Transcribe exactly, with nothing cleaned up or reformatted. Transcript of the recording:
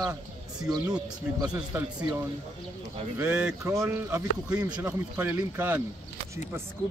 הציונות מתבססת על ציון, וכל הוויכוחים שאנחנו מתפללים כאן, שיפסקו.